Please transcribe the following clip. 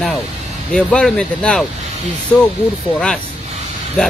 Now, the environment now is so good for us that.